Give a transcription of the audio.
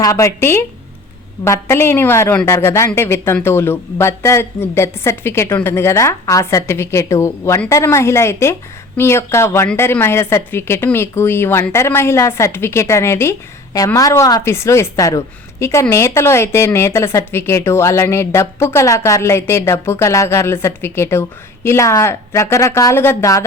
కాబట్టి భర్త లేని వారు ఉంటారు కదా, అంటే వితంతువులు, భర్త డెత్ సర్టిఫికేట్ ఉంటుంది కదా, ఆ సర్టిఫికేటు. ఒంటరి మహిళ అయితే మీ యొక్క ఒంటరి మహిళ సర్టిఫికేట్, మీకు ఈ ఒంటరి మహిళ సర్టిఫికేట్ అనేది ఎంఆర్ఓ ఆఫీస్లో ఇస్తారు. ఇక నేతలు అయితే నేతల సర్టిఫికేటు, అలానే డప్పు కళాకారులు అయితే డప్పు కళాకారుల సర్టిఫికేటు, ఇలా రకరకాలుగా.